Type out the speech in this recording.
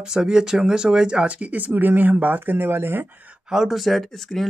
आप सभी अच्छे होंगे। सो गाइस, आज की इस वीडियो में हम बात करने वाले हैं how to set screen.